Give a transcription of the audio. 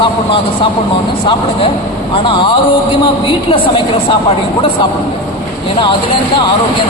சாப்பிடணும், அதை சாப்பிடணும்னு சாப்பிடுங்க. ஆனால் ஆரோக்கியமாக வீட்டில் சமைக்கிற சாப்பாடையும் கூட சாப்பிடுங்க. ஏன்னா அதுலேருந்து தான் ஆரோக்கியம்.